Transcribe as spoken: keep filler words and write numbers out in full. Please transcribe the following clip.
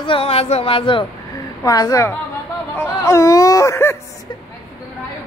Masuk, masuk, masuk. Masuk. Oh.